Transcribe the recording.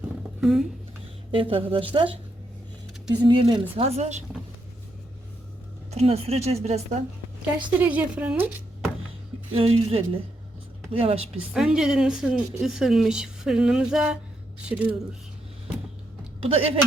Hı? Evet arkadaşlar. Bizim yemeğimiz hazır. Fırına süreceğiz birazdan. Kaç derece fırının? 150. Yavaş pişsin. Önceden ısınmış fırınımıza sürüyoruz. Bu da Efe.